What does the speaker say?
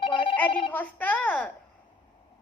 Was an imposter.